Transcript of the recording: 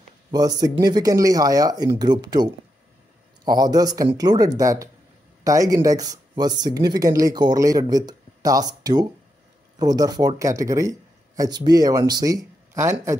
were significantly higher in group 2. Authors concluded that TyG index was significantly correlated with task 2, Rutherford category, HbA1c and